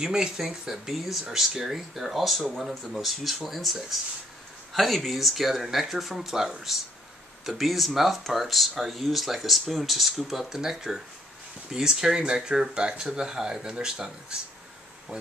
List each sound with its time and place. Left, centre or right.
0.0 s speech: centre